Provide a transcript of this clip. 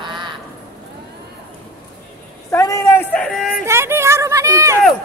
Steady, steady. Steady, Harum Manis.